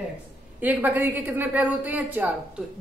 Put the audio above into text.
एक बकरी के कितने पैर होते हैं? 4। तो।